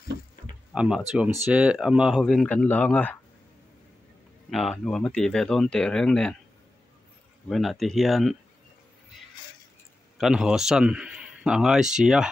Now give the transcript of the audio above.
Amah chu awm se ama hovin kan lang a, nuam a tih ve dawn teh reng nen vawiinah te hian kan haw san a ngai si a.